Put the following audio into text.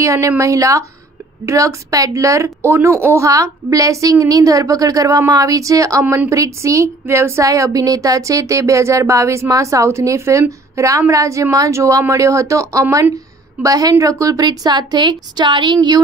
અને મહિલા drugs peddler ઓનુઓહા બ્લેસિંગની ધરપકડ કરવામાં આવી છે. અમનપ્રીત સિંહ વ્યવસાય અભિનેતા છે. તે 2022માં સાઉથની ફિલ્મ રામ રાજ્યમાં જોવા મળ્યો હતો. અમન બહેન રકુલપ્રીત સાથે સ્ટારિંગ you.